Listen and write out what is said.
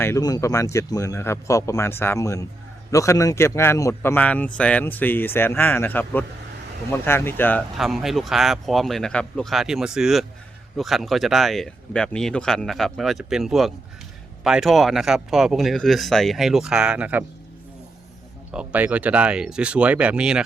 ลูกหนึ่งประมาณ 70,000นะครับคอกประมาณ 30,000รถคันหนึ่งเก็บงานหมดประมาณ140,000 150,000นะครับรถผมค่อนข้างที่จะทำให้ลูกค้าพร้อมเลยนะครับ ลูกค้าที่มาซื้อ ทุกคันก็จะได้แบบนี้ทุกคันนะครับ ไม่ว่าจะเป็นพวก ปลายท่อนะครับ ท่อพวกนี้ก็คือใส่ให้ลูกค้านะครับ ออกไปก็จะได้สวยๆแบบนี้นะ